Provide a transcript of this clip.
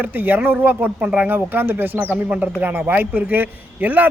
1200 ரூபா கோட் பண்ணுறாங்க. உட்காந்து பேசினா கம்மி பண்ணுறதுக்கான வாய்ப்பு இருக்குது. எல்லா.